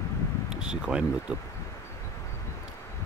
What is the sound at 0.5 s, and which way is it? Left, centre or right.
Speech, centre.